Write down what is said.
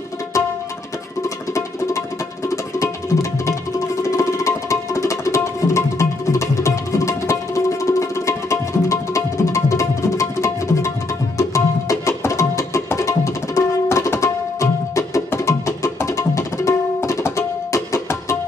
(no speech)